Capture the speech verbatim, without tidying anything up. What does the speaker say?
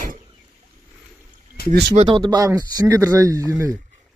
बिदि सुबाय थाबाथाय बांसिन गेदेर जायो नै।